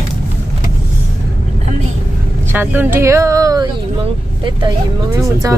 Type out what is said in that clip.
Sáng tuần chiều gì mong tới tờ gì mong một cho.